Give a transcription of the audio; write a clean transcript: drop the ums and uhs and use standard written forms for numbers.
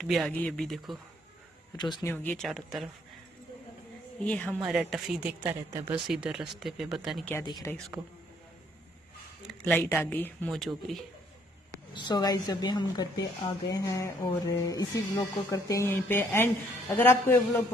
भी आ गई अभी, देखो रोशनी हो गई चारों तरफ। ये हमारा टफ़ी देखता रहता है बस इधर रास्ते पे, पता नहीं क्या दिख रहा है इसको। लाइट आ गई, मौज हो गई। सो गाइस अभी हम घर पे आ गए हैं और इसी व्लॉग को करते हैं यहीं पे एंड। अगर आपको ये व्लॉग